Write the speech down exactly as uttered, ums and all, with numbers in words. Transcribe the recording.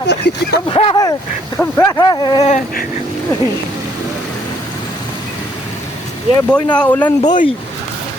Tabi! Tabi! Yeah, boy, naulan, boy.